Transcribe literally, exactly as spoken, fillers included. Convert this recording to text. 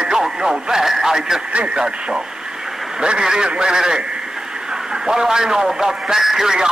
Don't know that. I just think that's so. Maybe it is, maybe it ain't. What do I know about bacteriology?